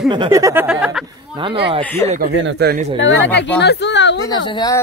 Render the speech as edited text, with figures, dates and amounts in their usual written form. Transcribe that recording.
No, no, aquí le conviene a usted venirse. Lo bueno que aquí no suda uno.